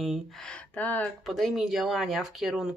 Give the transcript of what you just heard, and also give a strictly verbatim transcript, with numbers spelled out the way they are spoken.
Tak, podejmij działania w kierunku.